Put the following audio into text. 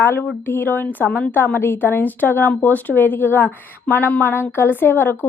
Tollywood heroine Samantha మరి తన Instagram post వేదికగా మనం మనం కలిసే వరకు.